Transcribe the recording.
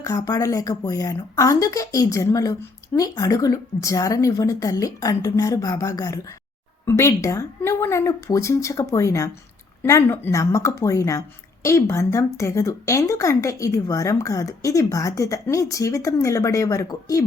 కాపాడలేకపోయాను. అందుకే ఈ జన్మలో నీ అడుగులు జారనివ్వను తల్లి అంటున్నారు బాబాగారు. బిడ్డ, నువ్వు నన్ను పూజించకపోయినా, నన్ను నమ్మకపోయినా ఈ బంధం తెగదు. ఎందుకంటే ఇది వరం కాదు, ఇది బాధ్యత. నీ జీవితం నిలబడే వరకు ఈ